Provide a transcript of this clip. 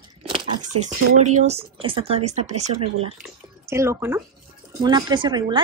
Accesorios. Esta todavía está a precio regular. Qué loco, ¿no? Una precio regular.